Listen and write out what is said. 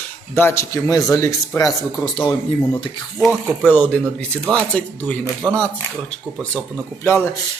Датчики ми з AliExpress використовуємо іменно таких во. Купили один на 220, другий на 12. Коротше, купа всього понакупляли.